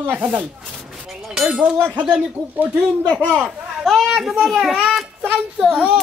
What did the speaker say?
খেদাই, এই বল্লা খেদানি খুব কঠিন ব্যাপার, একবারে এক চান্সে।